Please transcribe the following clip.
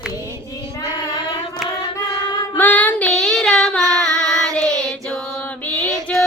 મંદિર મારે જો બીજું.